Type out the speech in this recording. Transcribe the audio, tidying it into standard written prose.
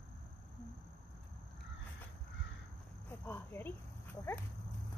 Paw, ready? Over.